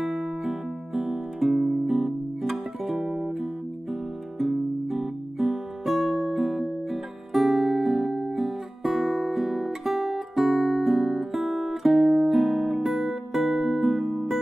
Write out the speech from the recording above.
(no speech)